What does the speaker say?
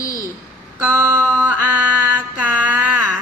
กอากา